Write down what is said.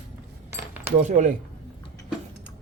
12 uli.